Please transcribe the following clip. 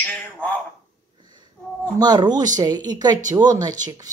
Маруся и котеночек.